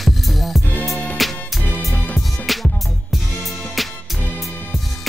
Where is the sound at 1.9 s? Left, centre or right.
Left.